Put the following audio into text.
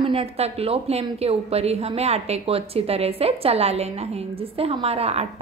Minute तक low flame के ऊपर ही हमें आटे को अच्छी तरह से चला लेना है, जिससे हमारा आटा।